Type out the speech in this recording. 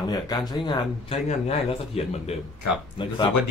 เนี่ยการใช้งานง่ายและเสถียรเหมือนเดิม ครับ นะครับ รู้สึกว่า